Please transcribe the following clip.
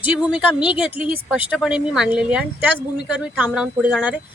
जी भूमिका मी घेतली ही स्पष्टपणे मी मांडलेली आहे आणि त्याच भूमिकेवर मी ठाम राहून पुढे जाणार आहे.